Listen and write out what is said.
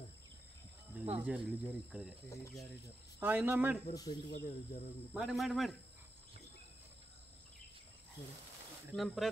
ಇಳಿಜಾರು ಇಳಿಜಾರು ಈ ಕಡೆಗೆ. ಹಾಂ, ಇನ್ನೊಮ್ಮೆ ಮಾಡಿ ಮಾಡಿ ಮಾಡಿ ಮಾಡಿ. ನಮ್ಮ ಪ್ರಯತ್ನ.